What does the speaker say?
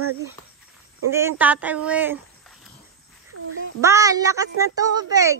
Hindi yung tatay mo eh. Ba, lakas ng tubig.